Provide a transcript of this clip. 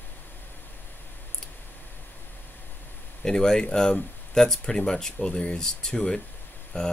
Anyway, that's pretty much all there is to it.